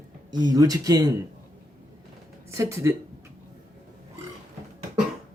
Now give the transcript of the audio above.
이 롤치킨 세트.